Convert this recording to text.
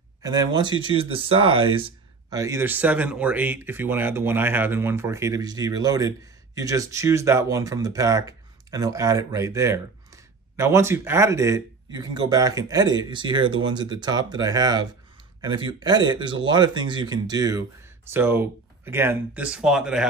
And then once you choose the size, either 7 or 8, if you want to add the one I have in 1/4 KWT Reloaded, you just choose that one from the pack and they'll add it right there. Now, once you've added it, you can go back and edit. You see here the ones at the top that I have. And if you edit, there's a lot of things you can do. So again, this font that I have